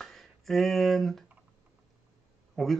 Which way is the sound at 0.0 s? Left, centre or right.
Centre.